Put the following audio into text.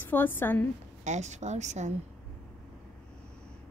For sun. S for sun.